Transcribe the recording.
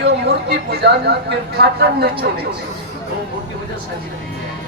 मूर्ति पूजन तीर्थाटन निचोने, मूर्ती पूजन सांगितलेली आहे.